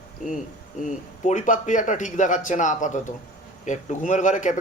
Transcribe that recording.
পরিপাক ক্রিয়াটা ঠিক দেখাচ্ছে না আপাতত, একটু ঘুমের ঘরে।